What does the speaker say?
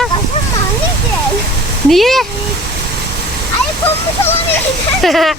Kaşınma anneciğim. Niye? Ayıp olmuş olabilir.